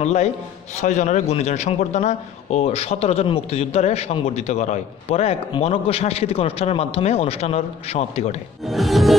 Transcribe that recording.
6 জনের গুণীজন সংবর্ধনা ও 17 জন মুক্তিযোদ্ধারে সংবর্ধিত করা হয়। পরে এক মনজ্ঞ সাংস্কৃতিক অনুষ্ঠানের মাধ্যমে অনুষ্ঠানের সমাপ্তি ঘটে।